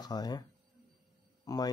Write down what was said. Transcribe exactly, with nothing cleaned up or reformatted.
है।